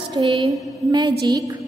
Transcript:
है मैजिक।